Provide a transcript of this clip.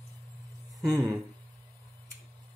Hmm.